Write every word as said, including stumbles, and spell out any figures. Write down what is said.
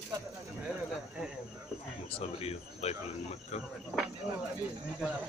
صبري ضيفنا من مكة.